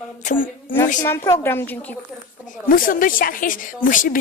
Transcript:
To Znaczy mam program dzięki. Muszą być jakieś, musi być.